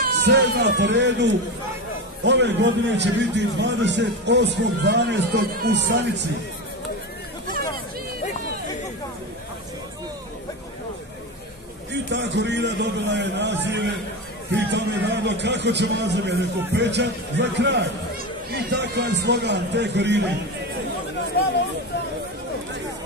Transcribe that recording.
Sedma po redu ove godine će biti 28.12. u Sanici. I ta korida dobila je naziv, pitao me Dado kako ćemo naziv, je rekao pečat za kraj. I takav je slogan te koride.